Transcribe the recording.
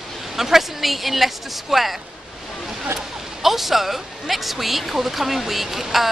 I'm presently in Leicester Square. Also, next week, or the coming week,